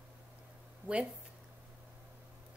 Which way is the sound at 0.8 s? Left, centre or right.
Right.